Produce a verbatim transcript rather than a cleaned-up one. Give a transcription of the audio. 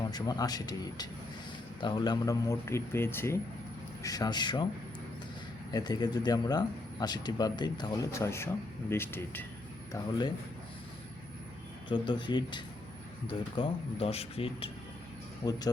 সমান সমান আশিটি ইট। তাহলে আমরা মোট ইট পেয়েছি সাতশো, এ থেকে যদি আমরা আশিটি বাদ দিই তাহলে ছয়শো বিশটি ইট। তাহলে চোদ্দো ফিট দৈর্ঘ্য, দশ ফিট উচ্চতা।